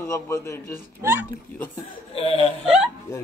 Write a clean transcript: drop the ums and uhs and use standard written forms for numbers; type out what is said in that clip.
Up with are just ridiculous. Yeah.